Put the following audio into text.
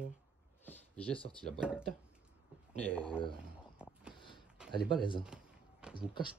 J'ai sorti la boîte. Et elle est balèze, hein. Je vous cache.